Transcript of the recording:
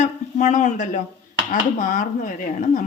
മണമുണ്ടല്ലോ, അത് മാറുന്ന വരെയാണ്.